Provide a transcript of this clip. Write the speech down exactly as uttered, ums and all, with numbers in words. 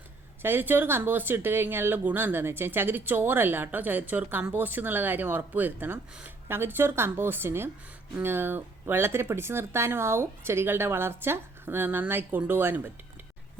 ചകിരിച്ചോറ് കമ്പോസ്റ്റ് ഇട്ട് കഴിഞ്ഞാലുള്ള ഗുണം എന്താണെന്ന് വെച്ചാൽ, ചകിരിച്ചോറല്ല കേട്ടോ, ചകിരിച്ചോറ് കമ്പോസ്റ്റ് എന്നുള്ള കാര്യം ഉറപ്പ് വരുത്തണം. ചകിരിച്ചോറ് കമ്പോസ്റ്റിന് വെള്ളത്തിനെ പിടിച്ചു നിർത്താനും ആവും, ചെടികളുടെ വളർച്ച നന്നായി കൊണ്ടുപോകാനും പറ്റും.